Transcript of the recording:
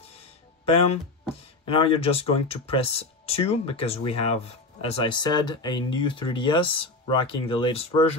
Bam. And now you're just going to press 2 because we have, as I said, a new 3DS rocking the latest version.